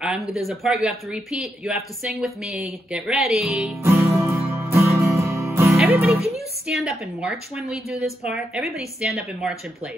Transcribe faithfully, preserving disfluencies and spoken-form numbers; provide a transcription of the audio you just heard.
I'm, there's a part you have to repeat. You have to sing with me. Get ready. Everybody, can you stand up and march when we do this part? Everybody stand up and march in place.